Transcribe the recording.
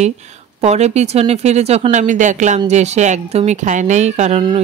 পরে পিছনে ফিরে যখন আমি দেখলাম যে সে একদমই খায় নাই, কারণ।